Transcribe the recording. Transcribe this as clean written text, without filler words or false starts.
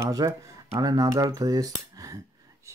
Ale nadal to jest.